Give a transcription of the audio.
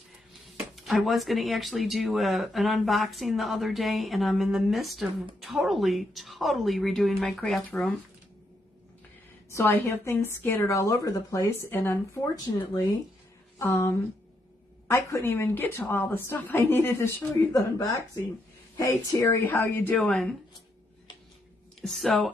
I was going to actually do an unboxing the other day, and I'm in the midst of totally, totally redoing my craft room. So I have things scattered all over the place, and unfortunately, I couldn't even get to all the stuff I needed to show you the unboxing. Hey, Terry, how you doing? So